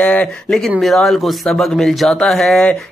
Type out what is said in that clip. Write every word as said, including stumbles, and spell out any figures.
है, लेकिन मिराल को सबक मिल जाता है।